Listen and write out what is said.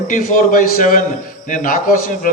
24/7 నేను నా కోసమే.